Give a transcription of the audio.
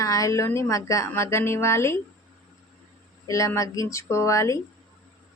ఆయిల్లోని మగ్గనివ్వాలి. ఇలా మగ్గించుకోవాలి.